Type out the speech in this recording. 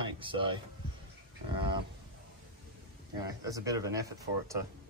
So, you know, there's a bit of an effort for it to